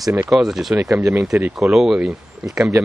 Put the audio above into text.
Cose, ci sono i cambiamenti dei colori, il cambiamento.